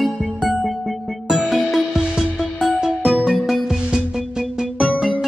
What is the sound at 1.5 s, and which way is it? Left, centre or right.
Music, centre.